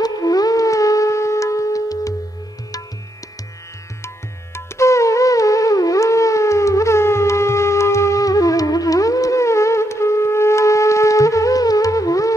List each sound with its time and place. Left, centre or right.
0.0 s shofar: left
4.6 s music: left